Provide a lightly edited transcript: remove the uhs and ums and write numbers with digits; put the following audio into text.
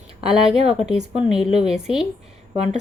అలాగే 1 tea spoon నీళ్లు వేసి వంట.